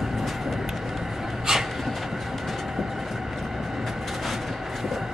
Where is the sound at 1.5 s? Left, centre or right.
Centre.